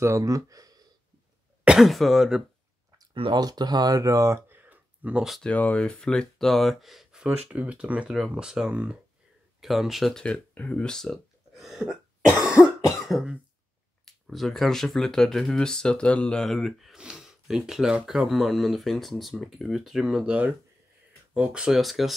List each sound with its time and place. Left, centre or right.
0.0 s speech: right
1.8 s speech: centre
3.0 s speech: right
5.1 s speech: centre
5.4 s speech: left; by 10.1 s centre
10.1 s speech: centre
10.5 s throat clearing: left; by 12.4 s centre
12.4 s cough: centre
12.9 s cough: centre
14.0 s speech: centre
16.4 s speech: centre
20.2 s speech: right; by 22.1 s centre